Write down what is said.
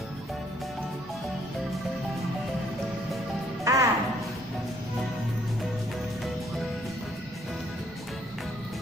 A.